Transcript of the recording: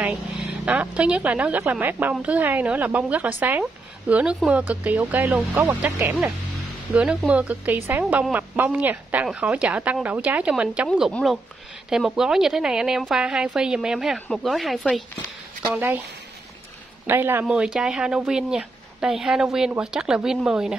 Này. Đó, thứ nhất là nó rất là mát bông, thứ hai nữa là bông rất là sáng, rửa nước mưa cực kỳ ok luôn, có hoạt chất kẽm nè. Rửa nước mưa cực kỳ sáng, bông mập bông nha, hỗ trợ tăng đậu trái cho mình, chống rụng luôn. Thì một gói như thế này anh em pha 2 phi giùm em ha, một gói 2 phi. Còn đây, đây là 10 chai Hanovin nha. Đây Hanovin hoạt chất là Vin 10 nè.